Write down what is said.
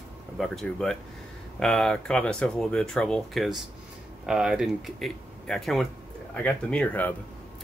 A buck or two, but caused myself a little bit of trouble because I got the meter hub.